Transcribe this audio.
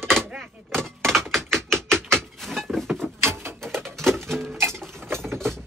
राखेँ।